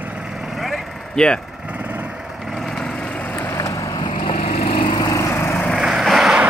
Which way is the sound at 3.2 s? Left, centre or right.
Left.